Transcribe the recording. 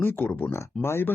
করব না। মা এবার।